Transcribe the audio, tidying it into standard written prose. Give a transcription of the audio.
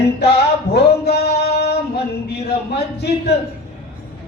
घंटा भोंगा मंदिर मस्जिद.